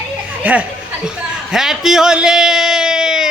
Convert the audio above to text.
Happy Holi.